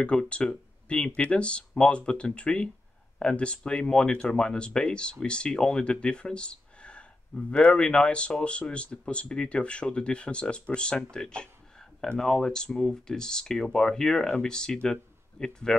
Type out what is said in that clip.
We go to P impedance, mouse button 3, and display monitor minus base. We see only the difference. Very nice also is the possibility of show the difference as percentage. And now let's move this scale bar here, and we see that it varies.